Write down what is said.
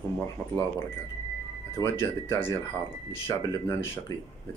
ورحمة الله وبركاته. أتوجه بالتعزية الحارة للشعب اللبناني الشقيق.